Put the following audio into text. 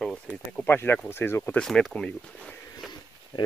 Para vocês, né? Compartilhar com vocês o acontecimento comigo.